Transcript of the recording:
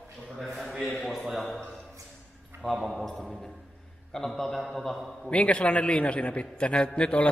Koska tehdään poisto ja rauvan poisto, niin kannattaa tehdä tuota. Minkälainen liina siinä pitää? Nyt olla.